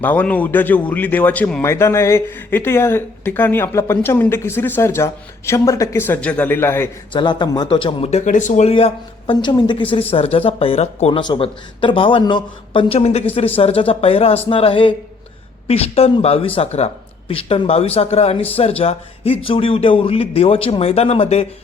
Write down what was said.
भावांनो, उद्या जे उरली देवाचे मैदान आहे, येथे या ठिकाणी आपला पंचम हिंद केसरी सर्जा 100% सज्ज झालेला आहे. चला, आता महत्वाच्या मुद्द्याकडेच वळूया. पंचम हिंद केसरी सर्जाचा पैरा कोणासोबत? तर भावांनो, पंचम हिंद केसरी सर्जाचा पैरा असणार आहे पिस्टन 2211. पिस्टन 2211 आणि सर्जा ही जोडी उद्या उरली देवाची मैदानामध्ये.